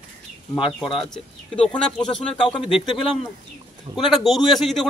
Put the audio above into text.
Mark করা আছে, কিন্তু ওখানে প্রশাসনের কাউকে আমি দেখতে পেলাম না। কোনো একটা গরু এসে যদি ওখানে।